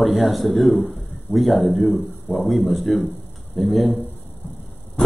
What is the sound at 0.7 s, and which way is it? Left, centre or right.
Speech, left.